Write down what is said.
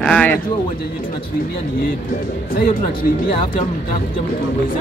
Haya. Unajua uwanja yenye tunatrainia ni yetu. Sasa hiyo tunatrainia after mtaka kuja mtuweze.